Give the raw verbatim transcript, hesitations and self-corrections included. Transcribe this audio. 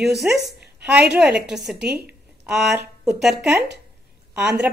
Uses hydroelectricity are Uttarakhand, Andhra.